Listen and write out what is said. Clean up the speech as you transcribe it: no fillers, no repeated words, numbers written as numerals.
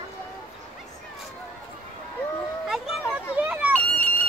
Hadi gel oturuyoruz.